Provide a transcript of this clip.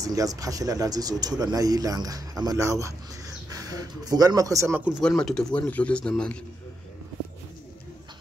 Ngiyaziphahlela la, zizotholwa nayilanga amalawa. Vukani makhosi amakhulu, vukani madoda, vukani idlolo ezinamandla.